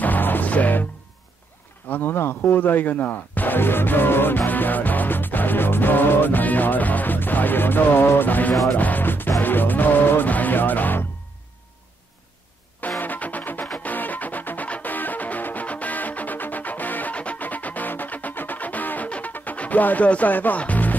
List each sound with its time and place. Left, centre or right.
0.0 s music: left
1.9 s speech: left
8.7 s music: left
13.0 s music: left